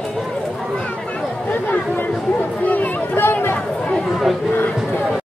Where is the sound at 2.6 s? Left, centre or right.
Left.